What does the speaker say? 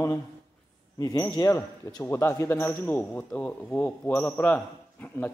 Né? Me vende ela, eu vou dar vida nela de novo, vou pôr ela pra.